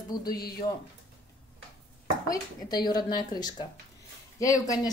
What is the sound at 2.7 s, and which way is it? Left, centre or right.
Speech, centre.